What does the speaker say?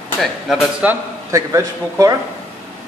Okay, now that's done, take a vegetable corer.